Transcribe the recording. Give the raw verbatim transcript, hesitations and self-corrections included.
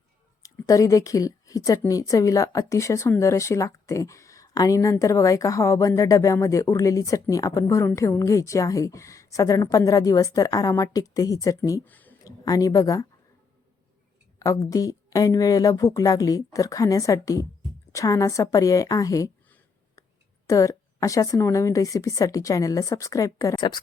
तरी देखील ही चटणी चवीला अतिशय सुंदर अशी लागते. आणि नंतर बघा, एका हवाबंद डब्यामध्ये उरलेली चटणी आपण भरून ठेवून घ्यायची आहे. साधारण पंधरा दिवस तर आरामात टिकते ही चटणी. आणि बघा, अगदी ऐन वेळेला भूक लागली तर खाण्यासाठी छान असा पर्याय आहे. तर अशाच नवनवीन रेसिपीसाठी चॅनलला सबस्क्राईब करा.